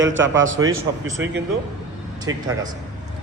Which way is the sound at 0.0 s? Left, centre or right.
Right.